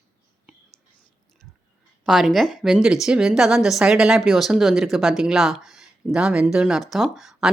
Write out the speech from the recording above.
பாருங்கள், வெந்துடுச்சு. வெந்தால் தான் இந்த சைடெல்லாம் இப்படி ஒசந்து வந்திருக்கு பார்த்தீங்களா? இதுதான் வெந்துன்னு அர்த்தம்.